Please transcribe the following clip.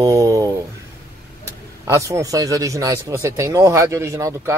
As funções originais que você tem no rádio original do carro.